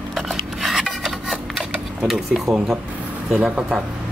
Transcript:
กระดูกซี่โครงครับเสร็จแล้วก็ตัก